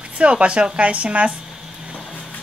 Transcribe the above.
靴をご紹介します。